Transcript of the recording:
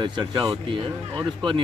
चर्चा होती है और इसको।